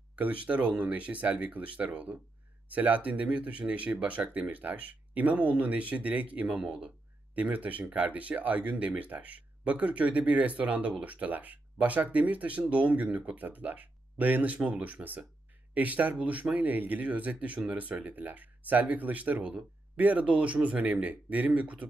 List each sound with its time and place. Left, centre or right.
0.1 s speech: right